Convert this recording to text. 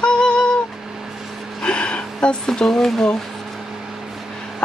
That's adorable.